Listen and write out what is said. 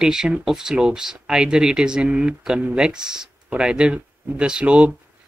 of slopes, either it is in convex or either the slope.